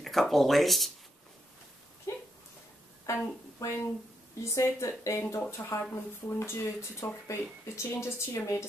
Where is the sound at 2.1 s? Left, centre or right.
Left.